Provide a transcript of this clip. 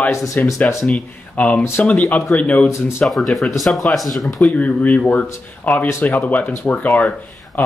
Is the same as Destiny. Some of the upgrade nodes and stuff are different. The subclasses are completely reworked. Obviously, how the weapons work are.